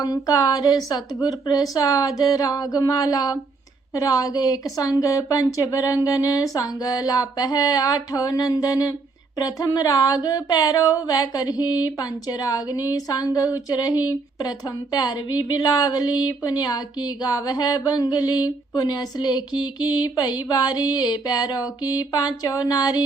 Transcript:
ओंकार सतगुर प्रसाद। राग माला। राग एक संग पंच बरंगन, संग अलापहि आठो नंदन। प्रथम राग भैरव वै करही, पंच रागनी संग उचरही। प्रथम भैरवी बिलावली, पुनिया की गावहि बंगली। पुन असलेखी की भई बारी, ए भैरव की पांचों नारी।